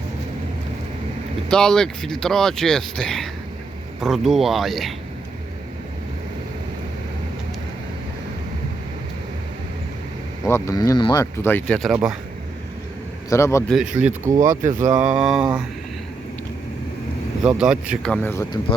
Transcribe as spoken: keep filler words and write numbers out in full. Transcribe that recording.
Віталик фільтра чисте. Продуває. Ладно, мені немає як туди йти, треба. Треба слідкувати за, за датчиками, за температурою.